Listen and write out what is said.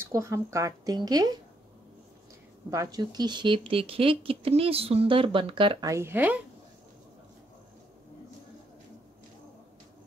इसको हम काट देंगे। बाजू की शेप देखिए कितनी सुंदर बनकर आई है।